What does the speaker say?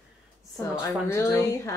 So much fun to do.